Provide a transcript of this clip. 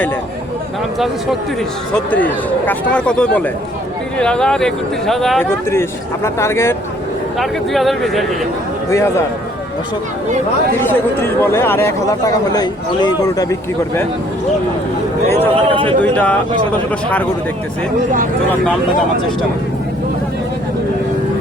দাম চাচ্ছে 36। 36। কাস্টমার কত বলে? 30,000, 31,000। 31। আপনার টার্গেট? টার্গেট 2,000 বেশি আছে। 2000। দর্শক, 30 31 বলে, আর 1000 টাকা হলেই উনি গরুটা বিক্রি করবে। এই চাচার কাছে দুইটা ছোট ছোট ষাঁড় গরু দেখতেছি, জোড়ার দামটা জানার চেষ্টা করি।